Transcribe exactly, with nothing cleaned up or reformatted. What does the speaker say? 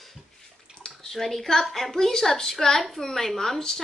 สวัสดีครับ and please subscribe for my mom's.